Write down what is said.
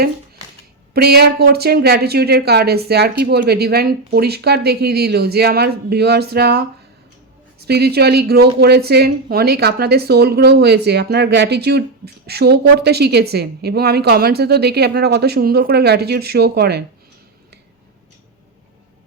Prayer করছেন, গ্র্যাটিটিউডের card এসছে। আর কি বলবে? ডিভাইন পরিষ্কার দেখিয়ে দিল যে আমার ভিউয়ার্সরা স্পিরিচুয়ালি গ্রো করেছেন অনেক, আপনাদের সোল গ্রো হয়েছে, আপনার গ্র্যাটিটিউড শো করতে শিখেছেন। এবং আমি কমেন্টসে তো দেখি আপনারা কত সুন্দর করে গ্র্যাটিটিউড শো করেন।